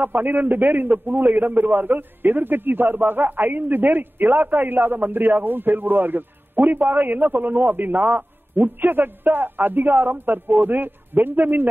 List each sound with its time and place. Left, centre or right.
0.0 s a man's voice: right